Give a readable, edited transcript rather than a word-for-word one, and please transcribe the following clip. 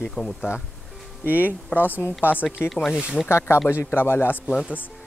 Como tá. E próximo passo aqui, como a gente nunca acaba de trabalhar as plantas,